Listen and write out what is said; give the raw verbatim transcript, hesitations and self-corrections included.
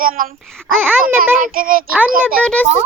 Canım. Ay anne ben Patenlerde de dikkat anne burası et, tamam.